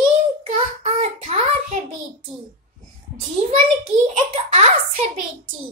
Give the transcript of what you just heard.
का आधार है बेटी, जीवन की एक आस है बेटी।